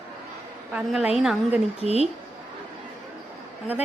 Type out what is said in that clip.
பாருங்கள், லைன் அங்கே நிற்கி. அங்கே தான்.